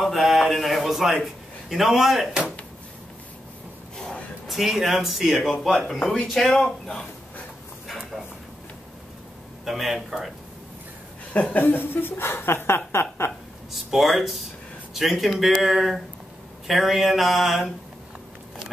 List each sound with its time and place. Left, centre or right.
0.0 s a sound: centre
4.5 s speech: centre
9.7 s speech: centre
11.5 s speech: left
13.8 s speech: centre